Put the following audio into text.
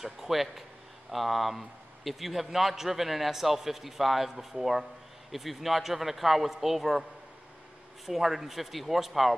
Or quick. If you have not driven an SL55 before, if you've not driven a car with over 450 horsepower